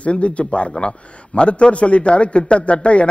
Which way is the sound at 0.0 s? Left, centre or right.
Left.